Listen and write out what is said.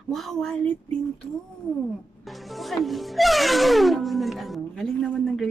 Wow, wallet din to. Wallet. Galing naman ng ano, galing naman ng.